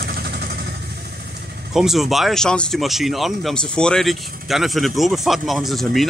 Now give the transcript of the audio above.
Kommen Sie vorbei, schauen sich die Maschinen an. Wir haben sie vorrätig. Gerne für eine Probefahrt, machen Sie einen Termin.